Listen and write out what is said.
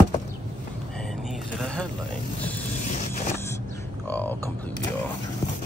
And these are the headlights. All completely off.